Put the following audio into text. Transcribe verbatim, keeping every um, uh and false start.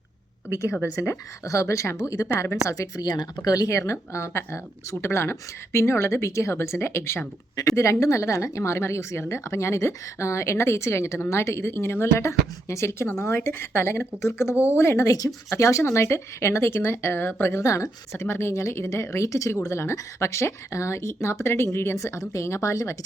B K ഹെർബൽസിന്റെ herbal shampoo. ഇത് paraben sulphate free ആണ്. അപ്പോൾ കേർലി ഹെയറിന് സൂട്ടബിൾ ആണ്. പിന്നെ ഉള്ളത് ബി കെ ഹെർബൽസിന്റെ എഗ് ഷാമ്പു. ഇത് രണ്ടും നല്ലതാണ്. ഞാൻ മാറി മാറി യൂസ് ചെയ്യാറുണ്ട്. അപ്പോൾ ഞാനിത് ആ, എണ്ണ തേച്ച് കഴിഞ്ഞിട്ട് നന്നായിട്ട്, ഇത് ഇങ്ങനെയൊന്നുമല്ല കേട്ടോ, ഞാൻ ശരിക്കും നന്നായിട്ട് തല ഇങ്ങനെ കുതിർക്കുന്ന പോലെ എണ്ണ തേക്കും. അത്യാവശ്യം നന്നായിട്ട് എണ്ണ തേക്കുന്ന ആ, പ്രകൃതമാണ്. സത്യം പറഞ്ഞു കഴിഞ്ഞാൽ ഇതിന്റെ റേറ്റ് ഇച്ചിരി കൂടുതലാണ്. പക്ഷേ ആ, ഈ നാൽപ്പത്തിരണ്ട് ഇൻഗ്രീഡിയൻസ്, അതും തേങ്ങാപ്പാലിൽ വറ്റിച്ച്.